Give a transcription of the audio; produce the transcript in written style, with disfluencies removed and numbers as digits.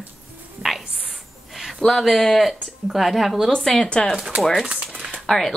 Nice. Love it. Glad to have a little Santa, of course. All right,